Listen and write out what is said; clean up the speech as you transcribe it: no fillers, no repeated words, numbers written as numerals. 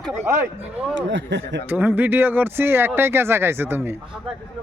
তুমি ভিডিও করছি, একটাই কেঁচা খাইছো তুমি।